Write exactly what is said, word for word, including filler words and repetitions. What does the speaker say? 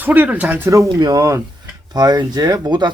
소리를 잘 들어보면 봐요. 이제 모다.